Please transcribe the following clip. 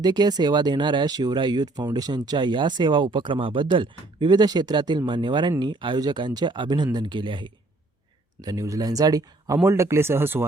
वैद्यकीय सेवा देणाऱ्या शिवराय युथ फाउंडेशनच्या या सेवा उपक्रमाबद्दल विविध क्षेत्रातील मान्यवरांनी आयोजकांचे अभिनंदन केले आहे. The news लाईनसाठी Amol टकलेसह Suhas.